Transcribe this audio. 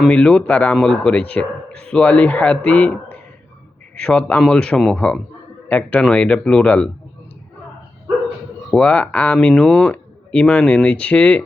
আমিলু তারা আমল করেছে, সোয়ালিহাতি সৎ আমলসমূহ, একটা নয়, এটা প্লুরাল। ওয়া আমিনু ঈমান এনেছে।